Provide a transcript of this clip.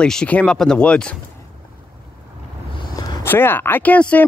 She came up in the woods. So yeah, I can't stand